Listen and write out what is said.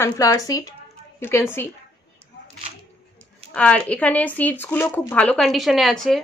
Sunflower seed, you can see. আর এখানে সিডসগুলো খুব ভালো কন্ডিশনে আছে।